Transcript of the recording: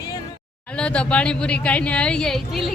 હાલો તો પાણીપુરી ખાઈને આવી ગયા. ચીલી.